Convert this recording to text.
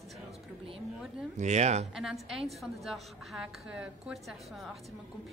Het groot probleem worden. Ja. En aan het eind van de dag ga ik kort even achter mijn computer.